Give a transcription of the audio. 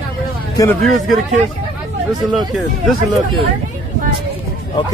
Can the viewers get a kiss? Just a little kiss. Just a little kiss. Okay.